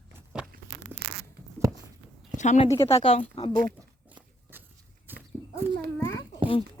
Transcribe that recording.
সামনের দিকে তাকাও আব্বু।